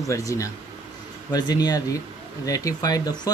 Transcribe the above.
Virginia. Virginia ratified the first.